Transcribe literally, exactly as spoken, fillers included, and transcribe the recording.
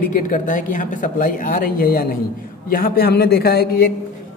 Indicate करता है कि यहाँ पे सप्लाई आ रही है या नहीं। यहाँ पे हमने देखा है कि एक।